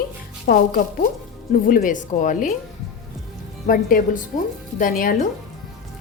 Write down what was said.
పావు కప్పు నువ్వులు వేసుకోవాలి. 1 టేబుల్ స్పూన్ ధనియాలు.